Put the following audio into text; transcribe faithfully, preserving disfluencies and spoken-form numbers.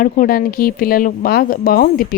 ఆడుకోవడానికి పిల్లలు బాగా బాగుంది.